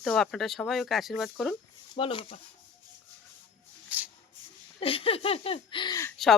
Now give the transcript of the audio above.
তো আপনারা সবাই ওকে আশীর্বাদ করুন। বলো বাবা। সব।